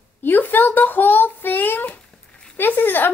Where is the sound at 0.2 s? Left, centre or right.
Left.